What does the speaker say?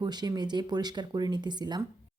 ঘষে মেজে পরিষ্কার করে নিতেছিলাম।